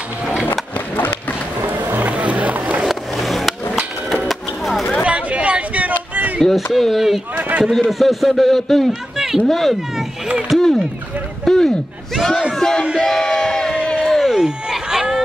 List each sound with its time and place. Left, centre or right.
0.5 s skateboard: left
2.0 s music: right
2.8 s vehicle: centre
4.3 s music: centre
5.0 s a sound: right
6.4 s speech: centre
7.3 s a man's voice: right
8.0 s speech: centre
9.1 s run: centre
9.5 s speech: centre
10.5 s a sound: centre
12.9 s crowd: centre
14.1 s a sound: centre